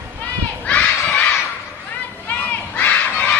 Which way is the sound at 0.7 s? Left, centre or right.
Left.